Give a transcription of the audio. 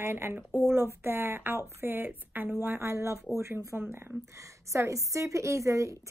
And all of their outfits and why I love ordering from them. So it's super easy.